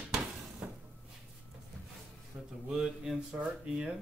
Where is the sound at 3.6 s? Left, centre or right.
Right.